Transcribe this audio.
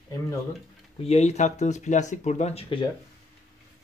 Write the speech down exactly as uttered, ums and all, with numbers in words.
Emin olun. Bu yayı taktığınız plastik buradan çıkacak.